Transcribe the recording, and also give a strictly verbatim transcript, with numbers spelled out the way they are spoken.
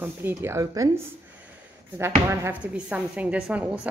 Completely opens. So that might have to be something. This one also.